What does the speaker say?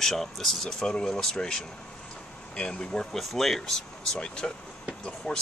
Photoshop. This is a photo illustration, and we work with layers. So I took the horse.